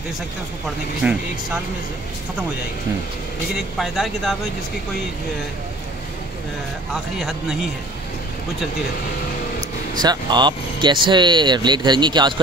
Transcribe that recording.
दे सकते हैं उसको पढ़ने के लिए, एक साल में ख़त्म हो जाएगी। लेकिन एक पायदार किताब है जिसकी कोई आखिरी हद नहीं है, वो चलती रहती है। सर, आप कैसे रिलेट करेंगे कि आजकल